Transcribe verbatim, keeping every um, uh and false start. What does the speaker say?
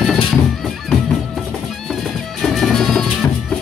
(no speech)